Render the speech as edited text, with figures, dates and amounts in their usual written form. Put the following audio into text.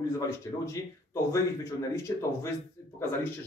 Zmobilizowaliście ludzi, to wy ich wyciągnęliście, to wy pokazaliście,